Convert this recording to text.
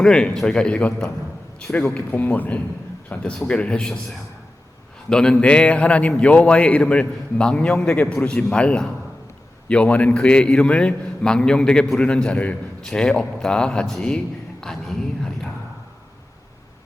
오늘 저희가 읽었던 출애굽기 본문을 저한테 소개를 해주셨어요. 너는 내 하나님 여호와의 이름을 망령되게 부르지 말라. 여호와는 그의 이름을 망령되게 부르는 자를 죄 없다 하지 아니하리라.